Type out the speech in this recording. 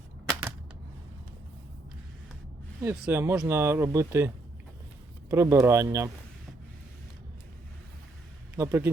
І все, можна робити прибирання. Наприкінці.